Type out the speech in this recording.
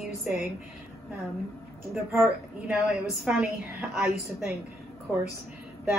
Using the part, you know, it was funny. I used to think, of course, that